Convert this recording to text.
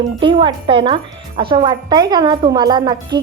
Tempting वाटतंय ना? असं वाटतंय का ना तुम्हाला नक्की?